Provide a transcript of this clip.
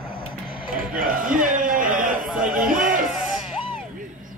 Yes! Yes!